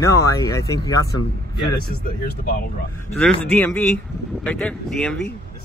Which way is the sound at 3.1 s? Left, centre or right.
Centre.